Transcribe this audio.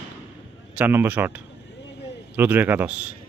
4 নম্বর shot রুদ্র একাদশ।